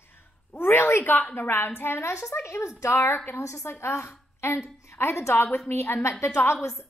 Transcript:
Really gotten around him. And I was just like, it was dark, and I was just like, ugh. And I had the dog with me, and the dog was